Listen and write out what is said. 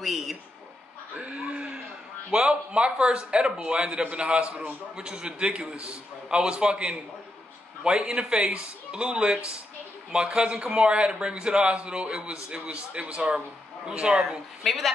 Weed. Well, my first edible, I ended up in the hospital, which was ridiculous. I was fucking white in the face, blue lips. My cousin Kamar had to bring me to the hospital. It was horrible. It was horrible. Maybe that.